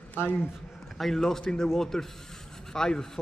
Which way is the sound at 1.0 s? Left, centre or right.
Centre.